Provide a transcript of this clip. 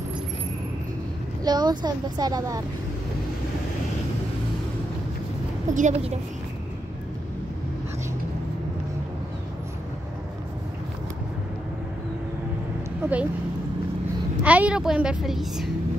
Le vamos a empezar a dar. Poquito a poquito. Ok. Ahí lo pueden ver feliz.